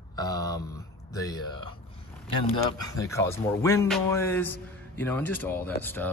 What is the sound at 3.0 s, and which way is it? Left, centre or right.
A man's voice, centre.